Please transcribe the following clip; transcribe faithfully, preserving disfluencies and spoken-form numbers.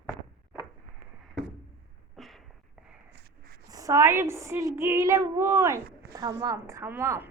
Sahip silgiyle vur. Tamam tamam.